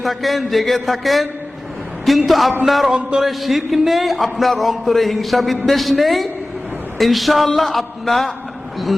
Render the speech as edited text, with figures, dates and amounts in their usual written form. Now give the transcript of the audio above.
থাকেন, জেগে থাকেন, কিন্তু আপনার অন্তরে শিরক নেই, আপনার অন্তরে হিংসা বিদ্বেষ নেই, ইনশাআল্লাহ আপনার।